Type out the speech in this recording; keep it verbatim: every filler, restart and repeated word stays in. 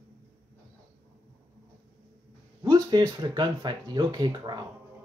Who's famous for the gunfight at the O K Corral?